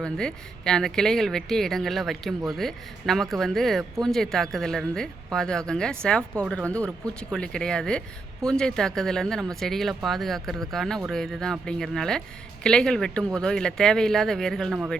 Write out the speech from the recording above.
வந்து அந்த கிளைகள் வெட்டிய இடங்களில் வைக்கும்போது நமக்கு வந்து பூஞ்சை தாக்குதலேருந்து பாதுகாக்குங்க. சாஃப் பவுடர் வந்து ஒரு பூச்சிக்கொல்லி கிடையாது. பூஞ்சை தாக்குதலேருந்து நம்ம செடிகளை பாதுகாக்கிறதுக்கான ஒரு இதுதான். அப்படிங்கிறதுனால கிளைகள் வெட்டும் போதோ இல்லை தேவையில்லாத வேர்கள் நம்ம